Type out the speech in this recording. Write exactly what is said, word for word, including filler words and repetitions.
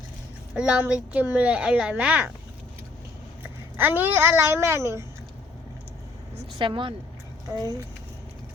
ลองไปชิมเลยอร่อยมาก อันนี้อะไรแม่นี่ แซลมอน เอ้ย